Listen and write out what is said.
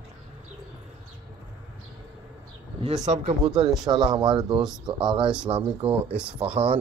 ये सब कबूतर इंशाल्लाह हमारे दोस्त आगा इस्लामी को इस्फ़हान।